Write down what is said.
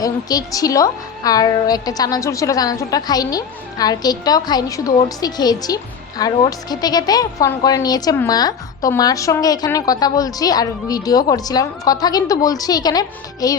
Cake ছিল আর একটা চানাচুর ছিল, চানাচুরটা খাইনি আর কেকটাও খাইনি, শুধু ওটসই খেয়েছি। আর ওটস খেতে খেতে ফোন করে নিয়েছে মা, তো মার সঙ্গে এখানে কথা বলছি আর ভিডিও করছিলাম, কথা কিন্তু বলছি এখানে। এই।